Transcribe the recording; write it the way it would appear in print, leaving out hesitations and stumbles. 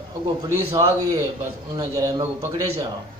اڳوں پولیس آ ڳئی ہے، بس انہیں جیڑھا میکوں پکڑے چا۔